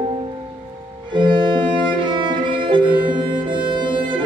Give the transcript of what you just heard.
(no speech)